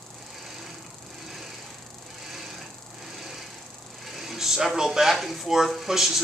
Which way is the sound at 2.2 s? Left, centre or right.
Centre.